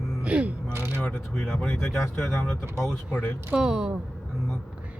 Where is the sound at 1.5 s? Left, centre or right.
Left.